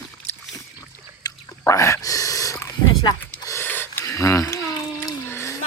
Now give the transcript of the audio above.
Wis lah.